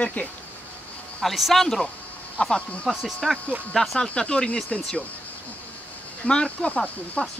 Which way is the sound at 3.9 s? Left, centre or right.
Centre.